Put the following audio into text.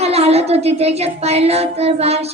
हलत होती. त्याच्यात पाहिलं तर बाहेर.